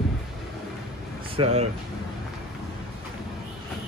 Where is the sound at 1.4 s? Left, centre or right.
Right.